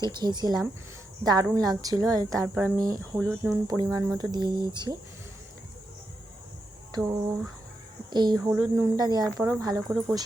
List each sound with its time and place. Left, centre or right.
0.0 s speech: centre
3.2 s speech: centre
3.7 s speech: centre
6.9 s speech: centre